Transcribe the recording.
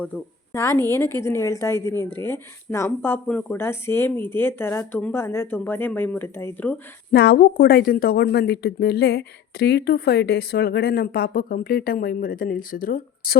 ನಾನು ಏನಕ್ಕೆ ಇದನ್ನು ಹೇಳ್ತಾ ಇದ್ದೀನಿ ಅಂದರೆ, ನಮ್ಮ ಪಾಪುನು ಕೂಡ ಸೇಮ್ ಇದೇ ಥರ ತುಂಬ ಅಂದರೆ ತುಂಬಾ ಮೈ ಮುರಿತಾ ಇದ್ರು. ನಾವು ಕೂಡ ಇದನ್ನು ತೊಗೊಂಡು ಬಂದಿಟ್ಟಿದ್ಮೇಲೆ 3 to 5 days ಒಳಗಡೆ ನಮ್ಮ ಪಾಪು ಕಂಪ್ಲೀಟಾಗಿ ಮೈ ಮುರಿದ ನಿಲ್ಲಿಸಿದ್ರು. ಸೊ.